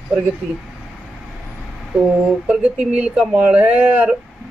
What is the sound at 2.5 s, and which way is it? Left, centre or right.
Speech, right.